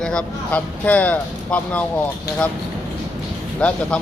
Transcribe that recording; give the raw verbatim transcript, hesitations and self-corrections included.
นะครับขัดแค่ความเงาออกนะครับ และจะทำ